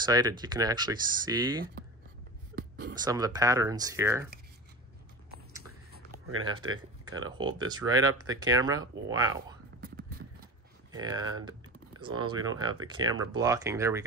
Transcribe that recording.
Excited, you can actually see some of the patterns here. We're gonna have to kind of hold this right up to the camera. Wow. And as long as we don't have the camera blocking, there we